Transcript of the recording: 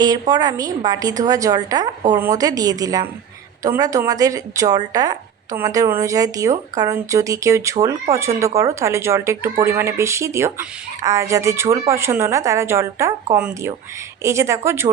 এরপর আমি বাটি ধোয়া জলটা ওর মধ্যে দিয়ে দিলাম। তোমরা তোমাদের জলটা তোমাদের অনুযায়ী দিও, কারণ যদি কেউ ঝোল পছন্দ করো তাহলে জলটা একটু পরিমাণে বেশি দিও, আর যাদের ঝোল পছন্দ না তারা জলটা কম দিও। এই যে দেখো, ঝোল।